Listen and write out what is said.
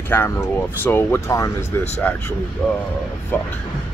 Camera off. So what time is this actually? Fuck.